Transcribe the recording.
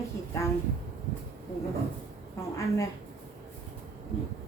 ขีดตัง ปลูกมาสองอันเนี่ย